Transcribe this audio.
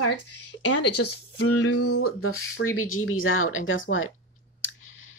Cards, and it just flew the freebie jeebies out. And guess what?